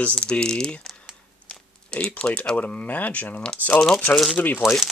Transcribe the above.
Is the A plate, I would imagine. Oh, nope, sorry, this is the B plate.